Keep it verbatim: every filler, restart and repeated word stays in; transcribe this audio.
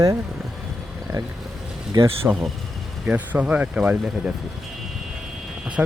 এক গ্যাস সহ গ্যাস সহ একটা বাড়ি দেখা যাচ্ছে। আশা।